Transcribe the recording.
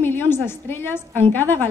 Milions d'estrelles en cada.